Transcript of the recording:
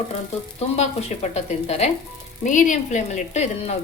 ಕೊಟ್ಟರಂತೂ ತುಂಬ ಖುಷಿಪಟ್ಟು ತಿಂತಾರೆ. ಮೀಡಿಯಮ್ ಫ್ಲೇಮಲ್ಲಿಟ್ಟು ಇದನ್ನು ನಾವು.